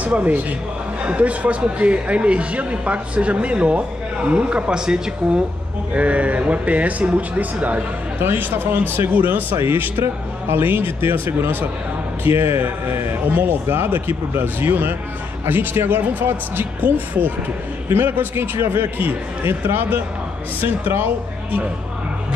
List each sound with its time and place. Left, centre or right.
0.0 s speech: right; by 5.1 s centre
5.9 s speech: right
8.2 s speech: right
12.3 s a man's voice: right
13.8 s speech: right
16.8 s speech: right
17.8 s speech: right
18.3 s speech: right